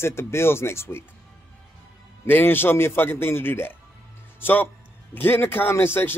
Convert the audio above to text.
At the Bills next week. They didn't show me a fucking thing to do that. So get in the comment section.